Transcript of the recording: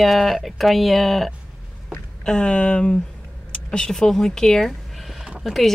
Kan je, als je de volgende keer, dan kun je